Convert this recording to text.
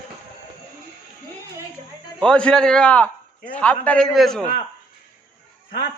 ও সিরাজ কাকা, সাপটা দেখবে এসো। সাপ।